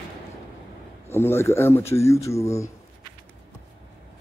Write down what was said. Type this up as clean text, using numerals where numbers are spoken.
I'm like an amateur YouTuber.